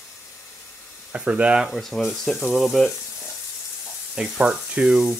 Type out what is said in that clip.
After that, we're just gonna let it sit for a little bit. Make part two